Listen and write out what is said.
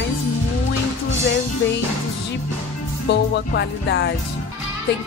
Muitos eventos de boa qualidade. Tem